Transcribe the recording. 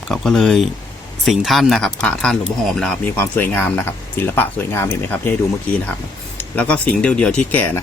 เขาก็เลยสิงท่านนะครับ พระท่านหลวงพ่อหอมนะครับ มีความสวยงามนะครับ ศิลปะสวยงามเห็นไหมครับที่ให้ดูเมื่อกี้นะครับ แล้วก็สิงเดียวๆที่แก่นะ